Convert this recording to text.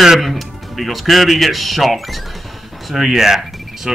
Because Kirby gets shocked. So yeah. So